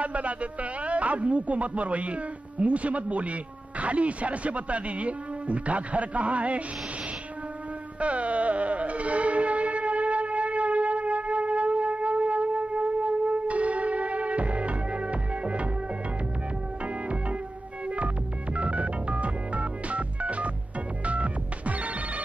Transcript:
बना देता है। आप मुंह को मत मरवाइए, मुंह से मत बोलिए, खाली इशारे से बता दीजिए उनका घर कहाँ है।